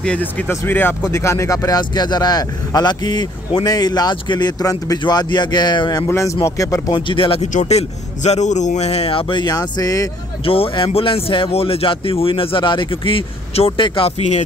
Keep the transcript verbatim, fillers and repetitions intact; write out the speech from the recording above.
है, जिसकी तस्वीरें आपको दिखाने का प्रयास किया जा रहा है। हालांकि उन्हें इलाज के लिए तुरंत भिजवा दिया गया है। एम्बुलेंस मौके पर पहुंची थी, हालांकि चोटिल जरूर हुए हैं। अब यहां से जो एम्बुलेंस है वो ले जाती हुई नजर आ रही है, क्योंकि चोटें काफी हैं।